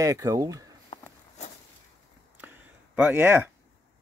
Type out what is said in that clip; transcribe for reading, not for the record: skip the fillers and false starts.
Air cooled. But yeah.